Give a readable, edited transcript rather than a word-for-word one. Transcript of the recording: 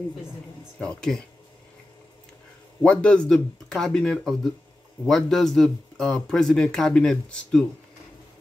President. Okay. What does the president cabinet do?